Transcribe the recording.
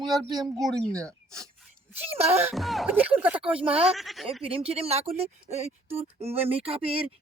মুই আর প্রেম করিম না। জি মা, দেখুন কথা কস মা, প্রেম টেরেম না করলে তোর মেকআপের।